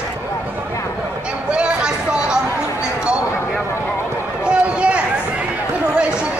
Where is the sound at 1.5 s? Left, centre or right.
Centre.